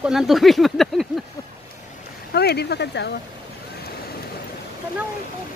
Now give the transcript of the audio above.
Ko ng tubig madangan ako. Awe, di pa kadsawa. Tanaw.